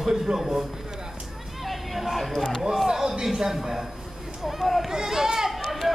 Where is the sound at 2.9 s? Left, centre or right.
Centre.